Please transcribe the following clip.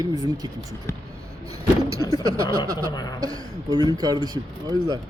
Benim üzümlü kekim çünkü. O benim kardeşim. O yüzden.